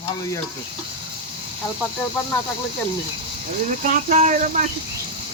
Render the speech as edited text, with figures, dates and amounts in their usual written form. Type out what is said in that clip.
ভালোই আছে। হেল্পার টেলপার না থাকলে কেমনে? কাঁচা এরকম।